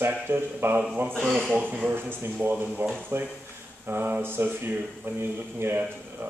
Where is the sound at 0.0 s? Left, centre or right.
Right.